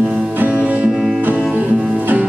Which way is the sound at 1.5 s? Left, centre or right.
Right.